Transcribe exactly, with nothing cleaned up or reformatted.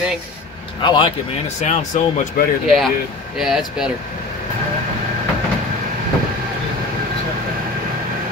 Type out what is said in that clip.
Think? I like it, man. It sounds so much better than Yeah. it did. Yeah, that's better.